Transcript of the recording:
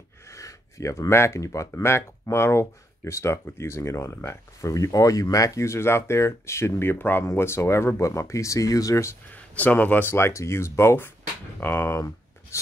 If you have a Mac and you bought the Mac model, you're stuck with using it on the Mac. For all you Mac users out there, shouldn't be a problem whatsoever. But my PC users, some of us like to use both.